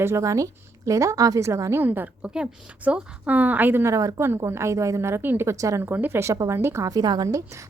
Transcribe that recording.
కానీ లేదా ఆఫీస్లో కానీ ఉంటారు. ఓకే, సో 5:30 వరకు అనుకోండి, 5, 5:30కి ఇంటికి వచ్చారనుకోండి, ఫ్రెష్ అప్ అవ్వండి, కాఫీ తాగండి.